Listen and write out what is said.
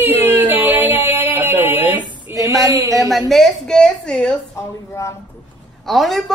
And my next guest is Only Veronica. Only.